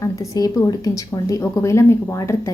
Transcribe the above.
అంతసేపు ఉడికించుకోండి. ఒకవేళ మీకు వాటర్